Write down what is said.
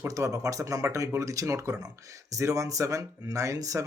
করতে পারবা। হোয়াটসঅ্যাপ নাম্বারটা আমি বলে দিচ্ছি, নোট করে নাও, 01797।